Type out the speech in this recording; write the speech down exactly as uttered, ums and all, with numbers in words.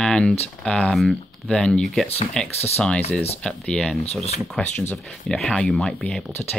And um, then you get some exercises at the end, sort of some questions of, you know, how you might be able to take.